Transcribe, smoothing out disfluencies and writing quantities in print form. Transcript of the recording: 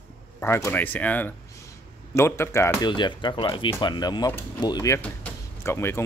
Hai con này sẽ đốt tất cả, tiêu diệt các loại vi khuẩn, nấm mốc, bụi biếc này, cộng với công.